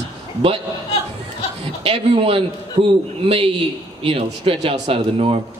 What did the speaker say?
But everyone who may, you know, stretch outside of the norm.